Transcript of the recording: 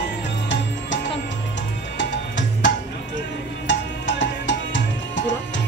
Come.